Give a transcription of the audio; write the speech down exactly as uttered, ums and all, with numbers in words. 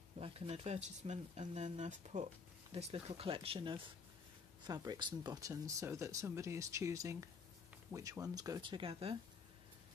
Like an advertisement, and then I've put this little collection of fabrics and buttons so that somebody is choosing which ones go together.